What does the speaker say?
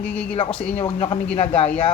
Gigigil ako sa inyo, huwag nyo kaming ginagaya.